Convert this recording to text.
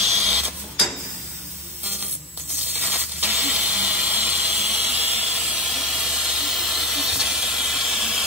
(no speech)